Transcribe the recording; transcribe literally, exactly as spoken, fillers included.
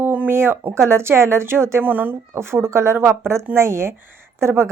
मी कलरची ॲलर्जी होते म्हणून फूड कलर वापरत नाही आहे. तर बघा.